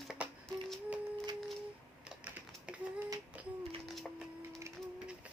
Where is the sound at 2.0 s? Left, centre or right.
Centre.